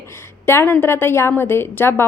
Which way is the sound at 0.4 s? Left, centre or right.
Left.